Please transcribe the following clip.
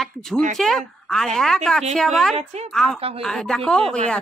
এক ঝুলছে আর এক আছে আবার দেখো।